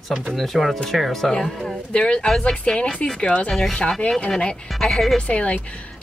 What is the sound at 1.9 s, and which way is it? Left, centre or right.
A woman's voice, left.